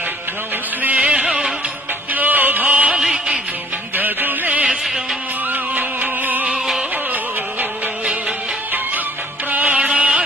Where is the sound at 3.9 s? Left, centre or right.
Right.